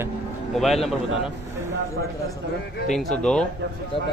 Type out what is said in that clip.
Mobile number बताना। 302।